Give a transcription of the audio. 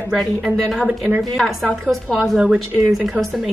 Ready, and then I have an interview at South Coast Plaza, which is in Costa Mesa.